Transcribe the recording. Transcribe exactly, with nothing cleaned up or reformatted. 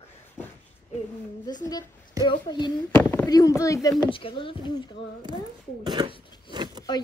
Øhm, det er sådan lidt øv for hende, fordi hun ved ikke, hvem hun skal ride, fordi hun skal ride rideskolehest. Og